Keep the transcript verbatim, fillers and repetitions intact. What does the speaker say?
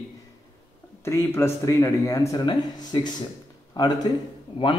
Three plus three அடிங்க. Answer என்ன? Six. அடுத்து ஒன்.